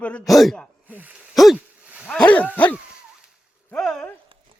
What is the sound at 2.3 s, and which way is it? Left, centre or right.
Dog, left.